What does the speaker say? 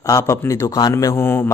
आप अपनी दुकान में हो,